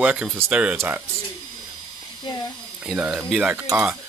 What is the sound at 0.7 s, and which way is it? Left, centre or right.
Speech, right.